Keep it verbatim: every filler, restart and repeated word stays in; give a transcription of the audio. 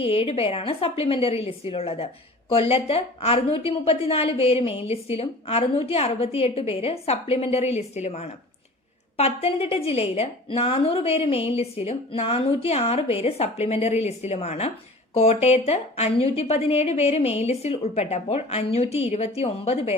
ഏഴ് പേരാണ് സപ്ലിമെന്ററി ലിസ്റ്റിലുള്ളത്. കൊല്ലത്ത് അറുന്നൂറ്റി മുപ്പത്തിനാല് പേര് മെയിൻ ലിസ്റ്റിലും അറുന്നൂറ്റി അറുപത്തിയെട്ട് പേര് സപ്ലിമെന്ററി ലിസ്റ്റിലുമാണ്. പത്തനംതിട്ട ജില്ലയിൽ നാനൂറ് പേര് മെയിൻ ലിസ്റ്റിലും നാനൂറ്റി ആറ് പേര് സപ്ലിമെന്ററി ലിസ്റ്റിലുമാണ്. കോട്ടയത്ത് അഞ്ഞൂറ്റി പതിനേഴ് പേര് മെയിൻ ലിസ്റ്റിൽ ഉൾപ്പെട്ടപ്പോൾ അഞ്ഞൂറ്റി ഇരുപത്തി ഒമ്പത് പേർ.